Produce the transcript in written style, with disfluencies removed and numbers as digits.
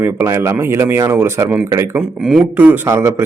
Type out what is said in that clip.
அமைப்பெல்லாம் இல்லாமல் இளமையான ஒரு சர்மம் கிடைக்கும். மூட்டு சார்ந்த